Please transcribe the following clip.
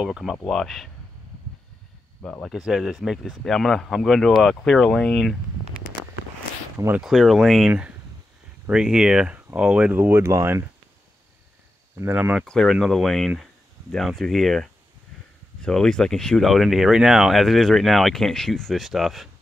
Come up lush. But like I said, this makes this. I'm going to clear a lane. I'm gonna clear a lane right here all the way to the wood line, and then I'm gonna clear another lane down through here. So at least I can shoot out into here. Right now, as it is right now, I can't shoot through this stuff.